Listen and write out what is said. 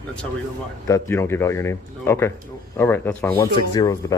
That's how we go by. That you don't give out your name? No. Okay. No. All right, that's fine. 160 is the best.